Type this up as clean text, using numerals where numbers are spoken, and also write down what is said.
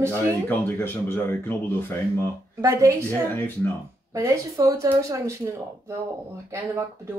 Ja, je kan natuurlijk simpel zeggen knobbeldolfijn, maar hij heeft een naam. Bij deze foto zal je misschien wel herkennen wat ik bedoel.